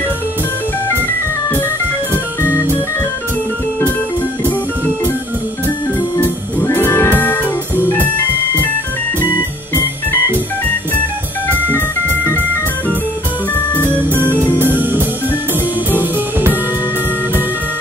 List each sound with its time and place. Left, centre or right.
2.4 s organ: right
6.2 s music: left
7.8 s organ: left
13.8 s music: right